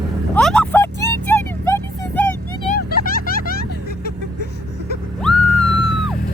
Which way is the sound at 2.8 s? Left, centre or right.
Left.